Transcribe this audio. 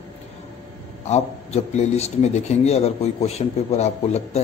आप जब प्लेलिस्ट में देखेंगे, अगर कोई क्वेश्चन पेपर आपको लगता